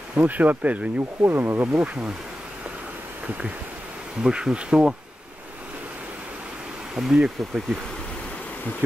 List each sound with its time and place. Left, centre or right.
0.1 s speech: right
1.2 s speech: right
1.8 s bee: centre
4.2 s bee: centre
7.0 s bee: centre